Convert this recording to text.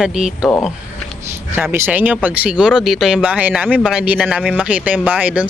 Dito. Sabi sa inyo, pag siguro dito yung bahay namin, baka hindi na namin makita yung bahay doon.